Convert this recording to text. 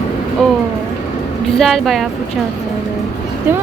Oo, güzel bayağı fırça. Değil mi?